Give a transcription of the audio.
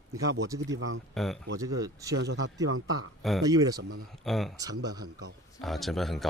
你看我这个地方，我这个虽然说它地方大，那意味着什么呢？成本很高。啊，成本很高。